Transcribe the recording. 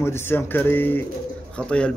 السمكري خطيه.